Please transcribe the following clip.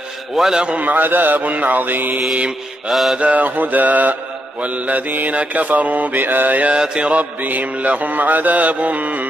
ولهم عذاب عظيم. هذا هدى، والذين كفروا بآيات ربهم لهم عذاب.